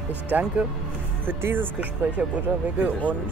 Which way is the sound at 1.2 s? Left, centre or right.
Right.